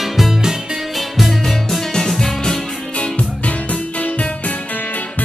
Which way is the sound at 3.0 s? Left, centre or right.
Left.